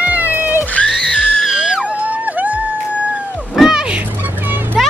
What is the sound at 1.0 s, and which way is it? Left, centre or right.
Music, centre.